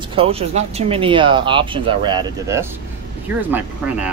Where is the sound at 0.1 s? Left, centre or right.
Centre.